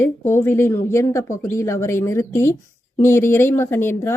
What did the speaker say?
கோவிலின் உயர்ந்த பகுதியில் அவரை நிறுத்தி, நீர் இறைமகன் என்றால்